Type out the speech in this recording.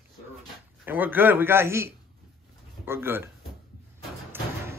And we're good. We got heat. We're good.